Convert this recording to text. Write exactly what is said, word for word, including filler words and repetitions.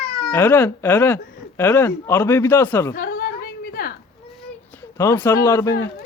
Evren, Evren, Evren. Arabaya bir daha sarıl. Sarıl arabanı bir daha. Tamam, sarıl arabaya.